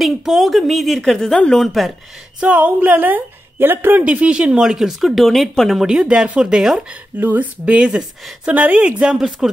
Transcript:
போக மீதி இருக்கிறது தான் lone pair. So அவங்களால எலக்ட்ரான் டிஃபிஷியன்ட் மாலிகூல்ஸ்க்கு டொனேட் பண்ண முடியும். Therefore they are Lewis bases. So நிறைய எக்ஸாம்பிள்ஸ்.